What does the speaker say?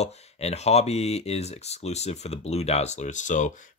And Hobby is exclusive for the Blue Dazzlers. So